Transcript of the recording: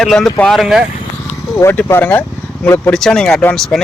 நேரில் வந்து பாருங்கள், ஓட்டி பாருங்கள். உங்களுக்கு பிடிச்சா நீங்கள் அட்வான்ஸ் பண்ணி.